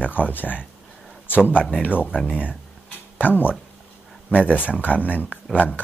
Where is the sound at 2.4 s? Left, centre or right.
Left.